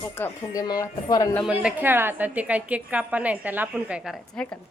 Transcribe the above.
का फुगे. मग आता पोरांना म्हणलं खेळा आता, ते काय केक कापा नाही, त्याला आपण काय करायचं आहे का नाही?